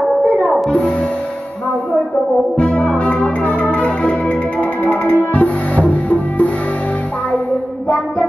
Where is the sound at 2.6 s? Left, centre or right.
Left.